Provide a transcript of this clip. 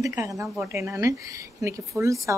இதுக்காக தான் போட்டேன் நான். இன்றைக்கி ஃபுல்.